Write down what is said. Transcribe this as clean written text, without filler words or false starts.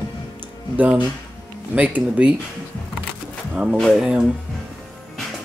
Done making the beat. I'm gonna let him.